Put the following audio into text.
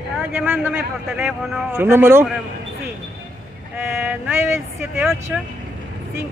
Llamándome por teléfono. ¿Su número? Sí. 978.